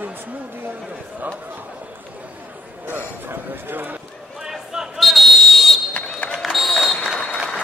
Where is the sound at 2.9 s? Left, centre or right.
Right.